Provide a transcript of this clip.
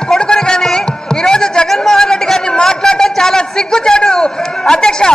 కొడుకుని కానీ ఈరోజు జగన్మోహన్ రెడ్డి గారిని మాట్లాడటం చాలా సిగ్గుచేటు అధ్యక్ష.